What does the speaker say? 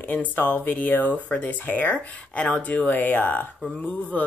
Install video for this hair, and I'll do a remove.